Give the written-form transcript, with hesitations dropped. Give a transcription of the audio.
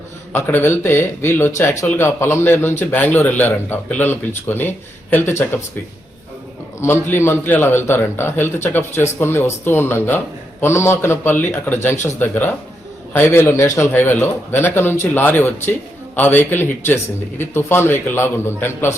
అక్కడ వెళ్తే వీళ్ళు వచ్చి యాక్చువల్ గా పలమనేరు నుంచి బెంగళూరు వెళ్ళారంట పిల్లల్ని పిలుచుకొని హెల్త్ చెకప్స్ కి. మంత్లీ మంత్లీ అలా వెళ్తారంట. హెల్త్ చెకప్స్ చేసుకుని వస్తూ ఉండగా పొన్నమాకనపల్లి అక్కడ జంక్షన్స్ దగ్గర హైవేలో, నేషనల్ హైవేలో వెనక నుంచి లారీ వచ్చి ఆ వెహికల్ హిట్ చేసింది. ఇది తుఫాన్ వెహికల్ లాగా ఉంటుంది, 10+.